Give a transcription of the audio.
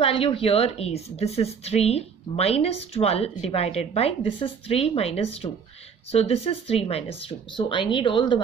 Value here is, this is 3 minus 12 divided by this is 3 minus 2. So this is 3 minus 2. So I need all the